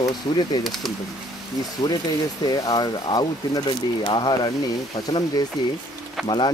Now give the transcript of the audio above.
సూర్య తేజస్సు ఉంటుంది. ఈ సూర్య తేజస్సే ఆ ఆవు తిన్నటువంటి ఆహారాన్ని పచనం చేసి మలాన్ని.